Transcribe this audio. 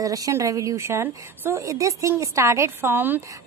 Russian Revolution. So this thing started from